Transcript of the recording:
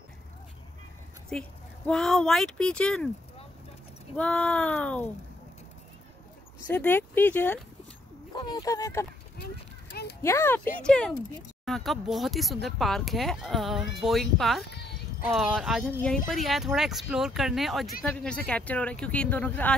See, wow, white pigeon, wow, से देख pigeon, come here, come here, come, या pigeon. यहाँ का बहुत ही सुंदर पार्क है, बोइंग पार्क, और आज हम यहीं पर ही आए थोड़ा एक्सप्लोर करने, और जितना भी मेरे से कैप्चर हो रहा है क्योंकि इन दोनों के।